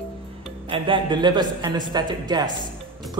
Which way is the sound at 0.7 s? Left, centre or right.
Centre.